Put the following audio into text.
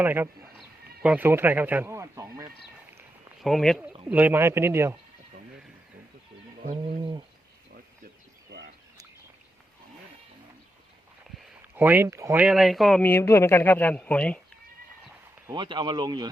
ท่าไหร่ครับ ความสูงเท่าไหร่ครับอาจารย์ ประมาณ2 เมตร 2 เมตร เลยไม้ไปนิดเดียว 2 เมตรผมก็สูง โอ้ 170กว่า2 เมตรประมาณ หอยอะไรก็มีด้วยเหมือนกันครับอาจารย์หอย ผมว่าจะเอามาลงอยู่